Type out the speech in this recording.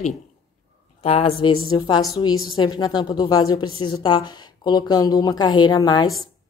Ali, tá? Às vezes eu faço isso sempre na tampa do vaso, eu preciso tá colocando uma carreira a mais.